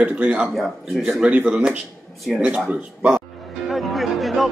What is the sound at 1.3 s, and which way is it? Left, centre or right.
Speech, centre.